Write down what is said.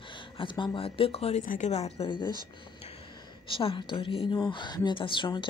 حتما باید بکارید، اگه برداریدش شهرداری اینو میاد از شما.